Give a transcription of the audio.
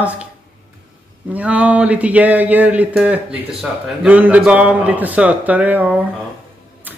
Ja, lite Jäger, lite Lite sötare än Wunderbaum, lite sötare, ja. Ja.